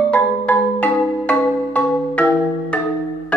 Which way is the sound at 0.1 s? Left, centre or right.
Centre.